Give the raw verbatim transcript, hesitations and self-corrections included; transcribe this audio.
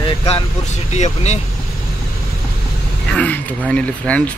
Kanpur city अपनी। तो finally friends.